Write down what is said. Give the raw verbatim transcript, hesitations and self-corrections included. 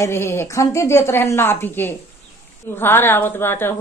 रहे है, खंती देत रहे नापी के। त्योहार आवत बाटे।